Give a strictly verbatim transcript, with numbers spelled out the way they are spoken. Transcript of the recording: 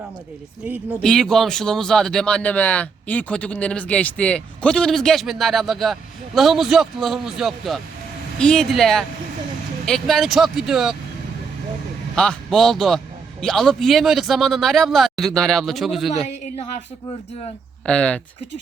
Rahmet eylesin. İyiydin o da. İyi komşuluğumuz vardı diyorum anneme. İyi kötü günlerimiz geçti. Kötü günümüz geçmedi Nari abla. Lahımız yoktu, lahımız yoktu. İyiydiler. Ekmeğini çok yedik. Hah boldu. Ya, alıp yiyemiyorduk zamanında Nari abla. Nari abla çok üzüldü. Eline harçlık verdin. Evet. Küçük.